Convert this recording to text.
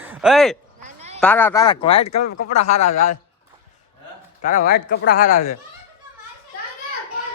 એ તારા white colour કપડા હારા છે હાલ. તારા વ્હાઈટ કપડા હારા છે.